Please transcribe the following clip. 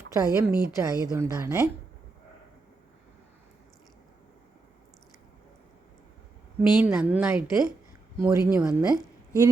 ആയ മീറ്റ് ആയതുകൊണ്ടാണ്. മീൻ നന്നായിട്ട് മുരിഞ്ഞ് വന്ന് ഇനി.